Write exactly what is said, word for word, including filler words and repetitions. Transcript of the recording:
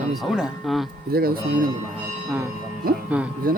అవునా? ఆ, ఇదే కదా స్వామి నెంబర్. ఆ, ఆ. ఇదేనా?